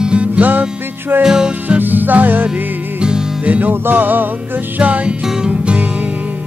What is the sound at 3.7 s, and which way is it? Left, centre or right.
Music, right.